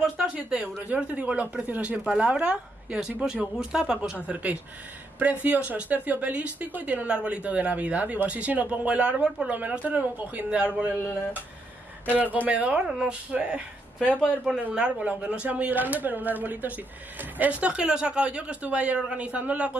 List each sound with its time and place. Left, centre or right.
0.8 s speech: right
4.3 s speech: right
12.8 s speech: centre
13.3 s speech: right